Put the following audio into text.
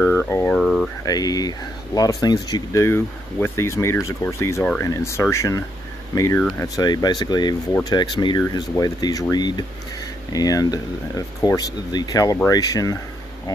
There are a lot of things that you can do with these meters. Of course, these are an insertion meter. That's basically a vortex meter is the way that these read. And of course, the calibration